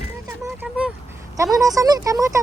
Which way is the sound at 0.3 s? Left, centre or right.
Centre.